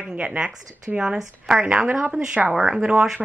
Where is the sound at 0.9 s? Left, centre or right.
Centre.